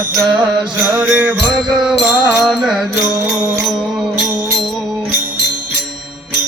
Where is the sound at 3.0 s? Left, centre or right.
Centre.